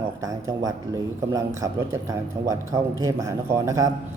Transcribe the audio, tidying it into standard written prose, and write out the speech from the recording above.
ออกต่างจังหวัด หรือกำลังขับรถจากต่างจังหวัดเข้ากรุงเทพมหานครนะครับ